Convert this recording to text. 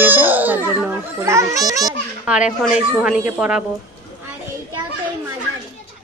তার জন্য পরিয়ে দিচ্ছে। আর এখন এই সুহানিকে পরাবো। আর এইটাও তো এই মাঝারি।